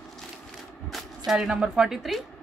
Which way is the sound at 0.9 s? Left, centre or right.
Centre.